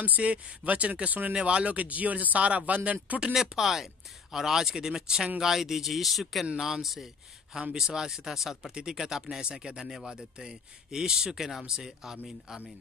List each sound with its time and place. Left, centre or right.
0.0 s speech: right
1.3 s speech: right
3.3 s speech: centre